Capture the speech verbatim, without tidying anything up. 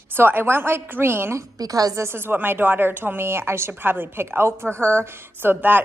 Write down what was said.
So I went with green because this is what my daughter told me I should probably pick out for her. So that